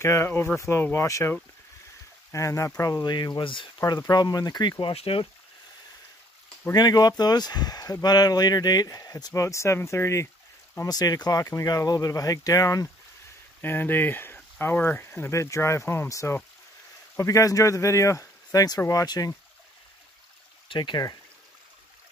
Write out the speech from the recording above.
Overflow washout, and that probably was part of the problem when the creek washed out. We're gonna go up those, but at a later date. It's about 7:30, almost 8 o'clock, and we got a little bit of a hike down and a hour and a bit drive home. So hope you guys enjoyed the video. Thanks for watching. Take care.